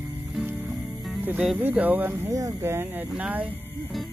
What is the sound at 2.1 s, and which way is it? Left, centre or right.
Speech, right.